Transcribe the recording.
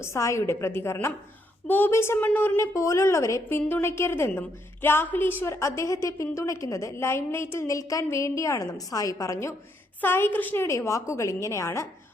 സായിയുടെ പ്രതികരണം. ബോബി ചെമ്മണ്ണൂരിനെ പോലുള്ളവരെ പിന്തുണയ്ക്കരുതെന്നും രാഹുൽ ഈശ്വർ അദ്ദേഹത്തെ പിന്തുണയ്ക്കുന്നത് ലൈംലൈറ്റിൽ നിൽക്കാൻ വേണ്ടിയാണെന്നും സായി പറഞ്ഞു. സായി കൃഷ്ണയുടെ വാക്കുകൾ ഇങ്ങനെയാണ്.